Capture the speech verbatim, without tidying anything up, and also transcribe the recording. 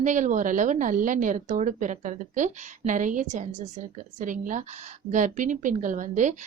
குழந்தைகள் ஓரளவு நல்ல நிறத்தோடு பிறக்கிறதுக்கு நிறைய சான்சஸ் இருக்குது, சரிங்களா? கர்ப்பிணி பெண்கள் வந்து.